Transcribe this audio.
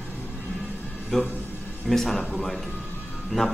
Donk, men sa n ap remake. N ap.